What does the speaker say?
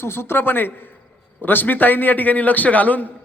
सुसूत्रपणे रश्मिताईंनी या ठिकाणी लक्ष घालून.